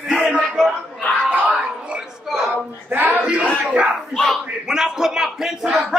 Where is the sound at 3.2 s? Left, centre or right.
Centre.